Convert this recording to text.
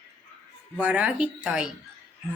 வராகித்தாய்.